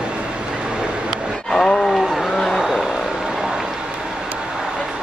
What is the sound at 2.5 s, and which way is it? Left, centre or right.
Vehicle, centre.